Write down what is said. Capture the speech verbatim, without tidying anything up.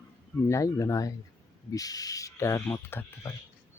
নাই মনে হয় বিশটার মতো থাকতে পারে।